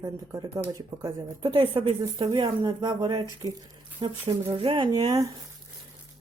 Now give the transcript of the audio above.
Będę korygować i pokazywać. Tutaj sobie zostawiłam na dwa woreczki na przymrożenie.